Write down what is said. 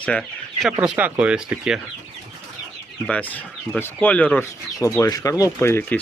Ще проскакує ось таке без кольору, слабої шкарлупи, якісь.